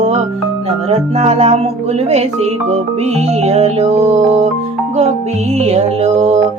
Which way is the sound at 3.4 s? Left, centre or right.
Right.